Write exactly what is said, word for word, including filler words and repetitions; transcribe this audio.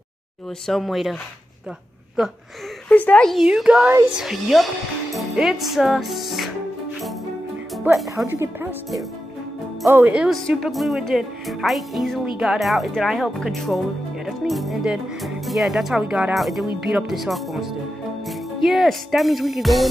There was some way to go. Go. Is that you guys? Yup, it's us. But how'd you get past there? Oh, it was super glue, and then I easily got out, and then I helped control. Yeah, that's me. And then, yeah, that's how we got out, and then we beat up this hawk monster. Yes, that means we could go in.